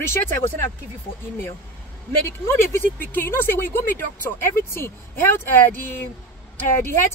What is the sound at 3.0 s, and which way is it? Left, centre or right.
Speech, left.